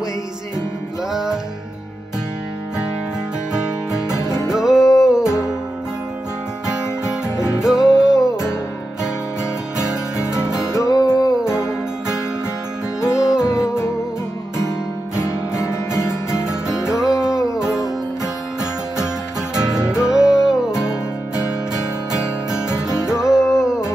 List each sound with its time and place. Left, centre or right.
1.1 s music: centre
4.5 s music: centre
6.7 s guitar: centre
7.6 s music: centre
10.1 s music: left
10.7 s music: left
11.4 s music: centre
13.0 s music: centre
13.5 s music: left
15.1 s music: left
16.4 s music: centre
22.8 s music: centre